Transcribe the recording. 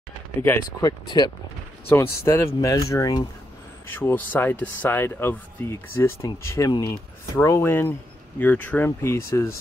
Hey guys, quick tip. So instead of measuring actual side to side of the existing chimney, throw in your trim pieces.